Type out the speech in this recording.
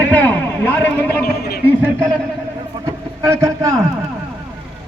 ಯಾರು ಮುಂದೆ ಈ ಸರ್ಕಲ್.